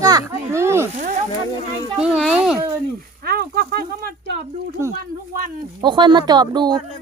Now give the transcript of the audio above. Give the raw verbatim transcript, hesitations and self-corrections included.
อะนี่ นี่ไง เอ้าก็ค่อยเขามาจอบดูทุกวันทุกวัน โอ้ค่อยมาจอบดู